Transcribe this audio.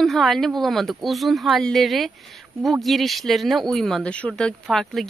Halini bulamadık. Uzun halleri bu girişlerine uymadı. Şurada farklı.